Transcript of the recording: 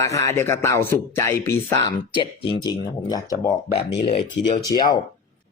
ราคาเดียวกับเต่าสุขใจปี37จริงๆนะผมอยากจะบอกแบบนี้เลยทีเดียวเชียว